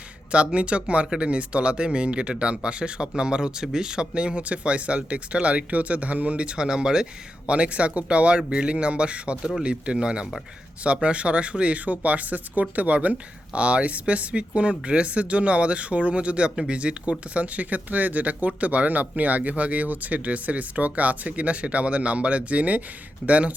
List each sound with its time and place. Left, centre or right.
0.3 s speech: right
7.4 s speech: right
11.9 s speech: right